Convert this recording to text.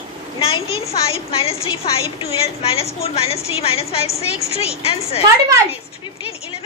19 5 -3 5 12 -4 -3 -5 6 3 answer. 35. Next 15 11.